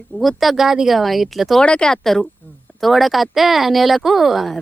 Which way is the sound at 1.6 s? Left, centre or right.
Left.